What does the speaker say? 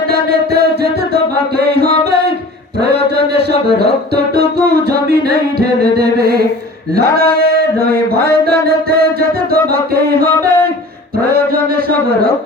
ময়দানেতে যেতে তোমাকেই হবে, প্রয়োজনে সব রক্তটুকু জমিনেই ঢেলে দেবে। লড়াইয়ের ওই ময়দানেতে যেতে তোমাকেই হবে, প্রয়োজনে সব রক্ত।